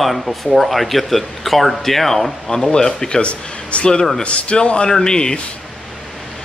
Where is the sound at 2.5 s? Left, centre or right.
Centre.